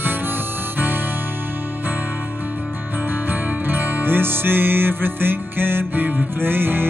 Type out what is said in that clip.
They say everything can be replaced.